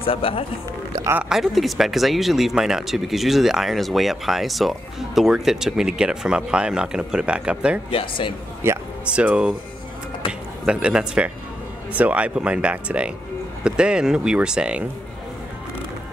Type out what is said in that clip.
Is that bad? I don't think it's bad because I usually leave mine out too, because usually the iron is way up high, so the work that it took me to get it from up high, I'm not going to put it back up there. Yeah, same. Yeah, so, and that's fair. So I put mine back today. But then we were saying,